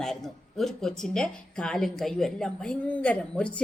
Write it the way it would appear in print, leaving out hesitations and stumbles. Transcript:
ഒരു കൊച്ചിന്റെ കാലും കൈയും എല്ലാം ഭയങ്കര.